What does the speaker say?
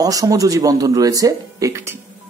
অসমযোজী বন্ধন রয়েছে একটি।